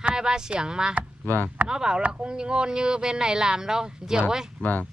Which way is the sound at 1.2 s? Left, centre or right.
Left.